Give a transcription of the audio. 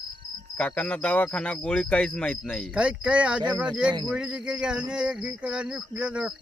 काकांना दवाखाना, गोळी काहीच माहित नाही. काही काही अजिबात एक गोळी देखील घ्यायला नाही, एक ही करायला नाही कुठल्या.